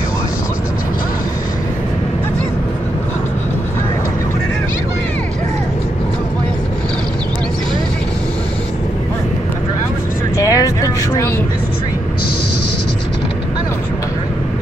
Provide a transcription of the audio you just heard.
There's the tree.